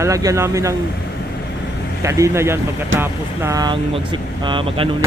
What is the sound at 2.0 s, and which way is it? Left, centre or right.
Speech, centre.